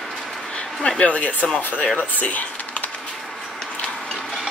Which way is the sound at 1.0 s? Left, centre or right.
Left.